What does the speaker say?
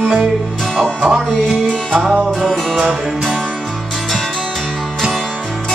Make a party out of loving.